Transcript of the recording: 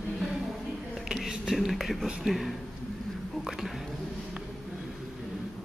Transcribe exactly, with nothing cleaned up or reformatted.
Такие стены крепостные, окна.